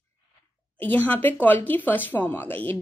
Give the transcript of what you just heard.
यहाँ पे कॉल की फर्स्ट फॉर्म आ गई है।